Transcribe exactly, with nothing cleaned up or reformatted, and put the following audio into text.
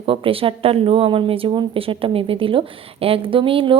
প্রেশারটা লো, আমার মেজো বোন প্রেশারটা মেপে দিল, একদমই লো।